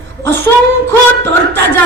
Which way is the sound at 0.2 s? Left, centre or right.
Centre.